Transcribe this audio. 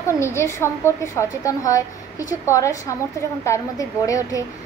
নিজের সম্পর্কে সচেতন হয়, কিছু করার সামর্থ্য যখন তার মধ্যে গড়ে ওঠে।